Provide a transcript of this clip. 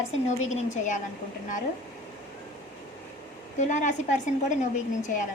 Person new beginning చేయాలనుకుంటున్నారు. తులారాశి person కూడా న్యూ బిగినింగ్ చేయాలనుకుంటున్నారు.